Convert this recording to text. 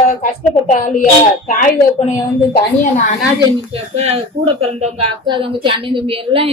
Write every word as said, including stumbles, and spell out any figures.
கஷ்டப்பட்ட ஆளியா, தாய் தகப்பனைய வந்து தனியா நான் அனாதை நிற்கிறப்ப கூட பிறந்தவங்க அக்கா தங்கச்சி அண்ணன் தம்பி எல்லாம்.